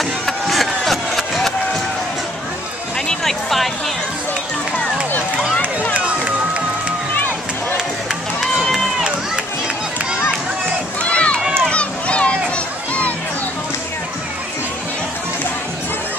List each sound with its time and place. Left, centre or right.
0.0 s music: centre
3.1 s music: centre
5.9 s run: right
8.4 s run: centre
11.0 s run: left
11.7 s a sound: left